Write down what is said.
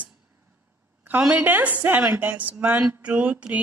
How many times? 7 times. 1, 2, 3,